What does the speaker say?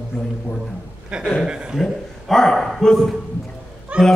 Really important now. Okay? All right, without